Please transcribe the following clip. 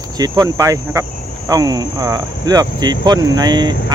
ฉีดพ่นไปนะครับต้อง เลือกฉีดพ่นใน